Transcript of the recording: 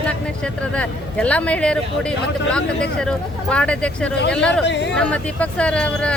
4ನೇ ಕ್ಷೇತ್ರದ ಎಲ್ಲ ಮಹಿಳೆಯರು ಕೂಡಿ ಮತ್ತು ಬ್ಲಾಕ್ ಅಧ್ಯಕ್ಷರು, ವಾರ್ಡ್ ಅಧ್ಯಕ್ಷರು ಎಲ್ಲರೂ ನಮ್ಮ ದೀಪಕ್ ಸರ್ ಅವರ.